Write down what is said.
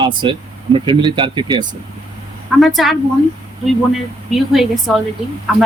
আছে, আপনার ফ্যামিলিতে আর কে কে আছে? আমরা চার বোন, দুই বোনের বিয়ে হয়ে গেছে অলরেডি। আমরা।